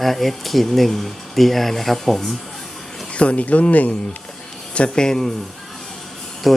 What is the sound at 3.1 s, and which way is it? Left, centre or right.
Speech, left.